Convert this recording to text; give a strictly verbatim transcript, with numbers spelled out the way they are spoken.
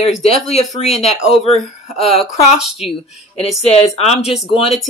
There's definitely a friend that over uh, crossed you. And it says, I'm just going to